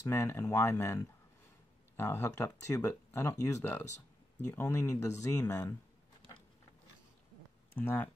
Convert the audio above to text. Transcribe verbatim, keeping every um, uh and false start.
Min and Y min uh, hooked up too, but I don't use those. You only need the Z min, and that.